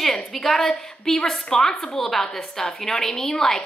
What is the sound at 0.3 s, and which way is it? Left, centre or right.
A woman's voice, centre.